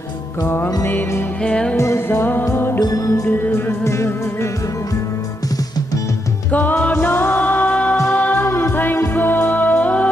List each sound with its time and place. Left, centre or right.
1.4 s music: centre
1.8 s music: left
2.0 s music: left
2.8 s music: left
3.3 s music: left
6.5 s music: left
8.5 s music: left